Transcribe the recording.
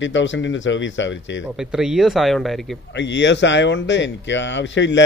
തൗസൻഡിന്റെ service അവർ ചെയ്തത്. അപ്പോൾ ഇത്ര ഇയേഴ്സ് ആയതുകൊണ്ടായിരിക്കും. ഇയേഴ്സ് ആയതുകൊണ്ട് എനിക്ക് ആവശ്യമില്ല.